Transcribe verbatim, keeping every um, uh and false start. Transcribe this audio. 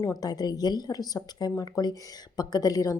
ನೋಡ್ತಾ ಇದ್ದರೆ ಎಲ್ಲರೂ ಸಬ್ಸ್ಕ್ರೈಬ್ ಮಾಡ್ಕೊಳ್ಳಿ. ಪಕ್ಕದಲ್ಲಿರೋ.